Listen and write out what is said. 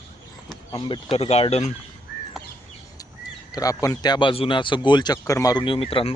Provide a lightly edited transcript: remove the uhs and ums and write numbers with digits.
Ambedkar garden. तर आपण त्या बाजूने असं गोल चक्कर मारून येऊ मित्रांनो.